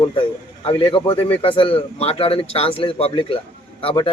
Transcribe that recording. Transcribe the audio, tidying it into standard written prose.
ఉంటుంది. అవి లేకపోతే మీకు అసలు మాట్లాడడానికి ఛాన్స్ లేదు పబ్లిక్లో. కాబట్టి.